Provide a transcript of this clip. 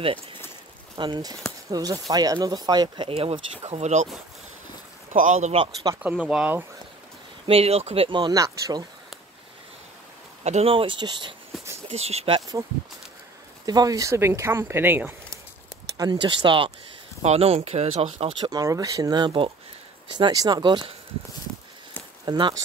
It. And there was a fire, another fire pit here we've just covered up. Put all the rocks back on the wall. Made it look a bit more natural. I don't know, it's just disrespectful. They've obviously been camping here and just thought, oh, no one cares, I'll chuck my rubbish in there, but it's not good. And that's